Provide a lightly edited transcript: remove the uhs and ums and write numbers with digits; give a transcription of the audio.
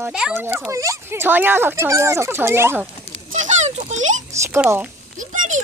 저 녀석. 저 녀석, 저 녀석, 저 녀석. 차가운 초콜릿? 시끄러워. 이빨이.